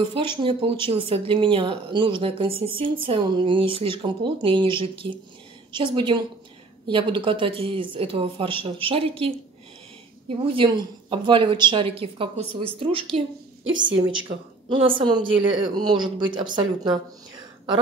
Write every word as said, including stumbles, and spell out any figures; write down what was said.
Фарш у меня получился, для меня нужная консистенция, он не слишком плотный и не жидкий. Сейчас будем, я буду катать из этого фарша шарики и будем обваливать шарики в кокосовой стружке и в семечках. Ну, на самом деле, может быть абсолютно